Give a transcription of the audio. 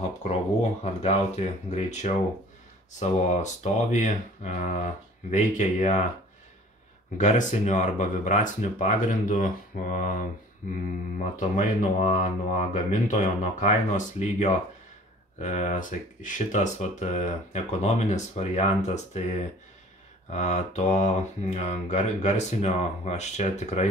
Apkrovų atgauti greičiau savo stovį. Veikia jie garsiniu arba vibraciniu pagrindu, matomai nuo gamintojo, nuo kainos lygio. Šitas vat, ekonominis variantas, tai to garsinio aš čia tikrai.